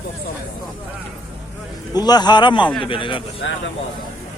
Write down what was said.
Bunlar hara malıdır belə qardaş? Bərdə malı.